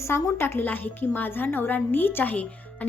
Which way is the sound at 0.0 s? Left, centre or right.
Left.